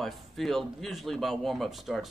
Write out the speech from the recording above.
I feel. Usually my warm-up starts